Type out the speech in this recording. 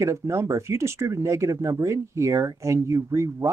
Negative number. If you distribute a negative number in here and you rewrite